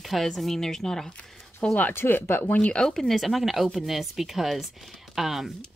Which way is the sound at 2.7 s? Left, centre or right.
Centre.